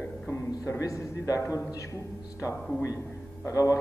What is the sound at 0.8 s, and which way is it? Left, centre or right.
Speech, left.